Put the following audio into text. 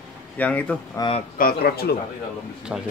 Yang itu ke crotch lu.